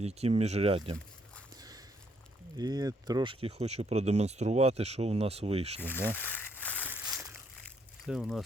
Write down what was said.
Яким міжряддям. І трошки хочу продемонструвати, що у нас вийшло. Да? Це у нас.